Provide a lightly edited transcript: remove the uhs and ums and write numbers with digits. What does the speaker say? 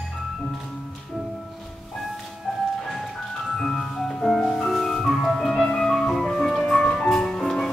(no speech)